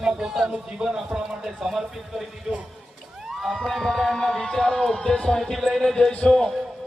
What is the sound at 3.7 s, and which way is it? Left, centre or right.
Speech, centre.